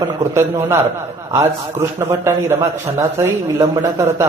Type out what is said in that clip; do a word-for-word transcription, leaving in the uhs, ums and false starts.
आपण कृतज्ञ होणार. आज कृष्ण भट्ट आणि रमा क्षणाचाही विलंब न करता.